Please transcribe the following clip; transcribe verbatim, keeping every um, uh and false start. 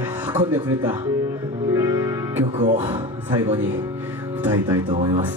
運んでくれた曲を最後に歌いたいと思います。